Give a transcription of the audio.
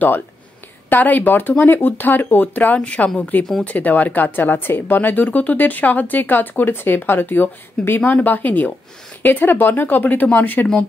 দল। তারাই বর্তমানে উদ্ধার ও ত্রাণ সামগ্রী পৌঁছে দেওয়ার কাজ চালাচ্ছে। বন্যায় দুর্গতদের সাহায্যে কাজ করেছে ভারতীয় বিমান বাহিনীও। এছাড়া বন্যা কবলিত মানুষের মধ্যে